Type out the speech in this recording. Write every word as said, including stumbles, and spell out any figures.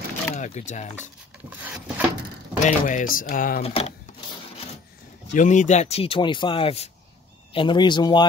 Ah, good times. But anyways, um, you'll need that T twenty-five, and the reason why.